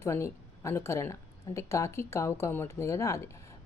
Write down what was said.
ధ్వని అనుకరణ అంటే కాకి కావు కామంటుంది కదా అది.